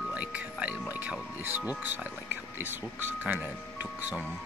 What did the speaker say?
I like how this looks. I like how this looks. I kind of took some.